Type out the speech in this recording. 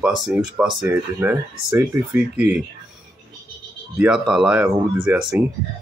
Os pacientes, né? Sempre fique de atalaia, vamos dizer assim.